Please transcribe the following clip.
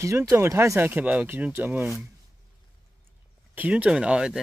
기준점을 다시 생각해봐요. 기준점이 나와야 돼.